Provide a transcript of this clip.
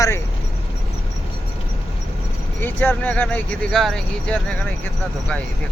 अरे विचारने का नहीं किती गारे, विचारने का नहीं कितना धोखा है.